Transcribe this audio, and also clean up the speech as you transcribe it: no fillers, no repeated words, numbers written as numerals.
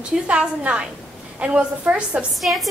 2009 and was the first substantive